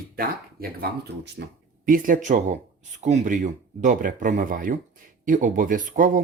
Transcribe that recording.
Так, як вам зручно. Після чого скумбрію добре промиваю і обов'язково.